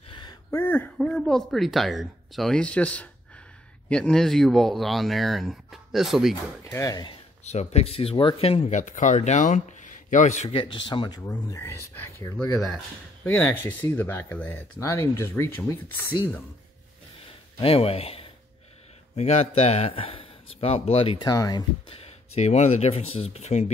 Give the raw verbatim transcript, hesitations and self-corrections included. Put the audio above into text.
We're, we're both pretty tired. So he's just getting his U-bolts on there, and this will be good. Okay, so Pixie's working. We got the car down. You always forget just how much room there is back here. Look at that. We can actually see the back of the heads. Not even just reach them. We could see them. Anyway, we got that. It's about bloody time. See, one of the differences between